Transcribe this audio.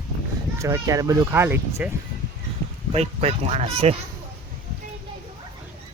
જો અત્યારે બધું ખાલી જ છે, કંઈક કંઈક માણસ છે.